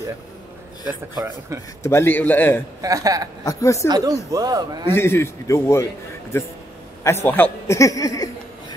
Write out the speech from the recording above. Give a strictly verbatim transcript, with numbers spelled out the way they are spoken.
Yeah, that's the correct one. Terbalik pula eh. Aku rasa I don't work, man. You don't work. You just ask for help.